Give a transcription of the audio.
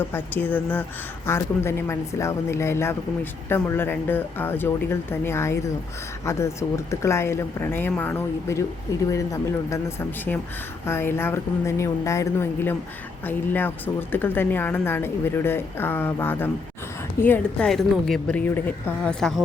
പറ്റിയതെന്ന് ആർക്കും തന്നെ മനസ്സിലാവുന്നില്ല. എല്ലാവർക്കും ഇഷ്ടമുള്ള രണ്ട് ജോഡികൾ തന്നെ ആയിരുന്നു. അത് സുഹൃത്തുക്കളായാലും പ്രണയമാണോ ഇരുവരും തമ്മിലുണ്ടെന്ന സംശയം എല്ലാവർക്കും തന്നെ ഉണ്ടായിരുന്നുവെങ്കിലും ഇല്ല, സുഹൃത്തുക്കൾ തന്നെയാണെന്നാണ് ഇവരുടെ വാദം. ഈ അടുത്തായിരുന്നു ഗബ്രിയുടെ.